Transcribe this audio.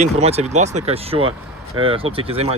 Інформація від власника, що хлопці, які займаються.